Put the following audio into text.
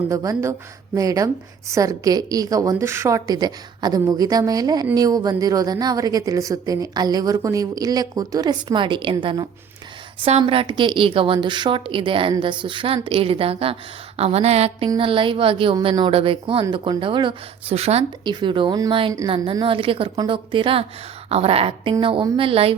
ಬಂದು, ಮೇಡಮ್, ಸರ್ಗೆ ಈಗ ಒಂದು ಶಾಟ್ ಇದೆ. ಅದು ಮುಗಿದ ಮೇಲೆ ನೀವು ಬಂದಿರೋದನ್ನು ಅವರಿಗೆ ತಿಳಿಸುತ್ತೇನೆ. ಅಲ್ಲಿವರೆಗೂ ನೀವು ಇಲ್ಲೇ ಕೂತು ರೆಸ್ಟ್ ಮಾಡಿ ಎಂದನು. ಸಾಮ್ರಾಟ್ಗೆ ಈಗ ಒಂದು ಶಾಟ್ ಇದೆ ಅಂದ ಸುಶಾಂತ್ ಹೇಳಿದಾಗ ಅವನ ಆ್ಯಕ್ಟಿಂಗ್ನ ಲೈವ್ ಆಗಿ ಒಮ್ಮೆ ನೋಡಬೇಕು ಅಂದುಕೊಂಡವಳು, Sushant, if you don't mind, ನನ್ನನ್ನು ಅಲ್ಲಿಗೆ ಕರ್ಕೊಂಡು ಹೋಗ್ತೀರಾ? ಅವರ ಆ್ಯಕ್ಟಿಂಗ್ನ ಒಮ್ಮೆ ಲೈವ್.